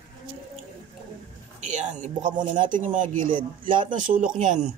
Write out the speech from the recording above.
Ayan, ibuka muna natin yung mga gilid. Lahat ng sulok niyan.